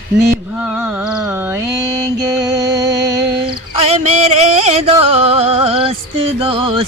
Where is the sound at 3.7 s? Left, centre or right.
Right.